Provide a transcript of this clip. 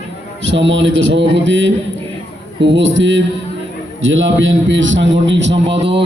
সম্মানিত সভাপতি, উপস্থিত জেলা বিএনপির সাংগঠনিক সম্পাদক।